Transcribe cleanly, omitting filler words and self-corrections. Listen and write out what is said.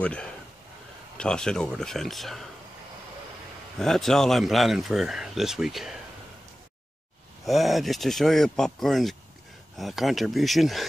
Would toss it over the fence. That's all I'm planning for this week. Just to show you Popcorn's contribution.